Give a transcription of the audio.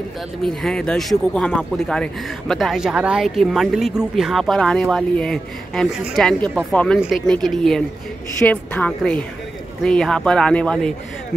तस्वीर है दर्शकों को हम आपको दिखा रहे हैं। बताया जा रहा है कि मंडली ग्रुप यहाँ पर आने वाली है MC stand के परफॉर्मेंस देखने के लिए। शिव ठाकरे यहाँ पर आने वाले।